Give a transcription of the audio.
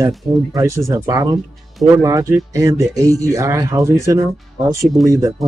That home prices have bottomed. CoreLogic and the AEI Housing Center also believe that home